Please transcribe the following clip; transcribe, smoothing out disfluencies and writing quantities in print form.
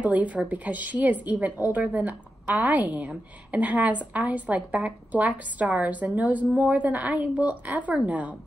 Believe her because she is even older than I am and has eyes like black stars and knows more than I will ever know.